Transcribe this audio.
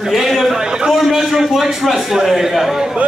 Creative for Metroplex Wrestling.